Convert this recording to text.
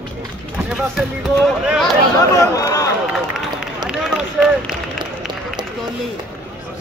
Ανέβασε λίγο. Ανέβασε.